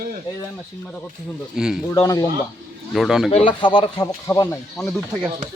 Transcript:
এই দেখেন না, শিং মাথা কত সুন্দর। গরুটা অনেক লম্বা। গরুটা অনেক পেলা খাবার নাই, অনেক দূর থেকে আসলো।